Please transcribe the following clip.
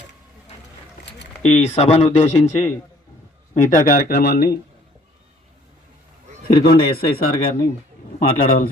ఈ సభను ఉద్దేశించి మిగతా కార్యక్రమాన్ని సిరికొండ ఎస్ఐ సార్ గారిని మాట్లాడవలసి.